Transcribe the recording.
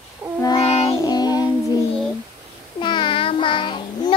Y, and Z. Now I